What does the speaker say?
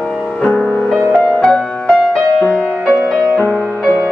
(no speech)